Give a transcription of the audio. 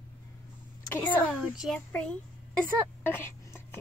Okay, Hello, Jeffrey. Is that okay?